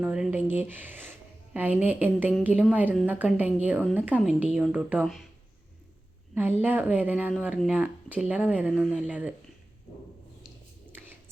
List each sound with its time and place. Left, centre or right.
0.0 s a woman's voice: centre
6.3 s speech: centre